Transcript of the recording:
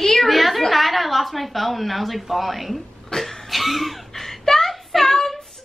The other night I lost my phone and I was like bawling. That sounds